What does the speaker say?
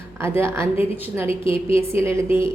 അത് അന്തരിച്ച നടി KPAC ലളിതയെ.